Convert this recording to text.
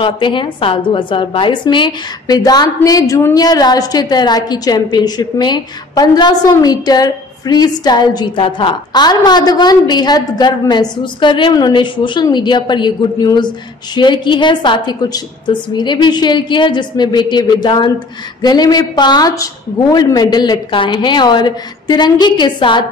चाहते हैं। साल 2022 में वेदांत ने जूनियर राष्ट्रीय तैराकी चैंपियनशिप में 1500 metre free style जीता था। Are Madhavan बेहद गर्व महसूस कर रहे हैं। उन्होंने सोशल मीडिया पर ये good news share की है, साथ ही कुछ तस्वीरें भी शेयर की है जिसमें बेटे वेदांत गले में 5 गोल्ड मेडल लटकाए हैं और तिरंगे के साथ।